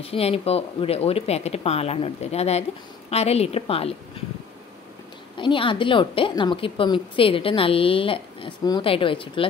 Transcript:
ഞാനിപ്പോൾ ഇവിടെ ഒരു പാക്കറ്റ് പാലാണ് എടുത്തത്, അതായത് 1/2 ലിറ്റർ പാൽ. ഇനി അതിലോട്ട് നമുക്കിപ്പോൾ മിക്സ് ചെയ്തിട്ട് നല്ല സ്മൂത്തായിട്ട് വെച്ചിട്ടുള്ള